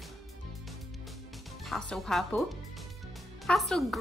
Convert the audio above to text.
Pastel purple, pastel